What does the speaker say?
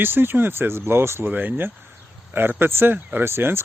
Здійснюють вони це з благословення РПЦ, Росіянської.